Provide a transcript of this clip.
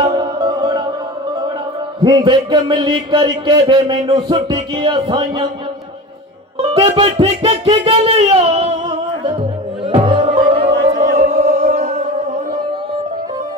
وے کملی کر کے وے مینوں سٹ گیا سائیاں، تے بیٹھی ککھ گلیاں۔